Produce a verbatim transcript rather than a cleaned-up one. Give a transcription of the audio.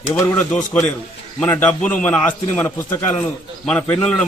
ఎవరు కూడా దోసుకోలేరు. మన డబ్బును, మన ఆస్తిని, మన పుస్తకాలను, మన పెన్నులను.